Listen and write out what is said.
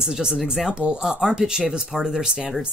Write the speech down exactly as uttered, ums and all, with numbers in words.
This is just an example. Uh, armpit shave is part of their standard.